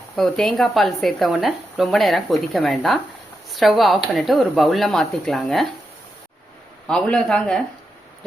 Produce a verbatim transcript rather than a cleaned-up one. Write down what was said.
இப்போ தேங்காய் பால் சேர்த்த உடனே ரொம்ப நேரம் கொதிக்க வேண்டாம். ஸ்டவ் ஆஃப் பண்ணிட்டு ஒரு பவுலில் மாற்றிக்கலாங்க. அவ்வளோதாங்க.